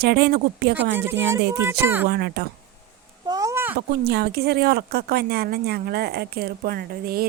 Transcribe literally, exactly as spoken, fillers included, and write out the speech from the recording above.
ചേട്ടാ ഇന്ന് കുപ്പിയൊക്കെ വാങ്ങിച്ചിട്ട് ഞാൻ ദേ തിരിച്ചു പോവാണ് കേട്ടോ. അപ്പോൾ കുഞ്ഞാവയ്ക്ക് ചെറിയ ഉറക്കമൊക്കെ വന്ന കാരണം ഞങ്ങൾ കയറി പോവാണ് കേട്ടോ. ഇതേ.